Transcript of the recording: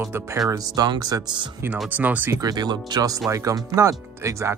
Of the Paris Dunks, it's, you know, it's no secret they look just like them. Not exactly.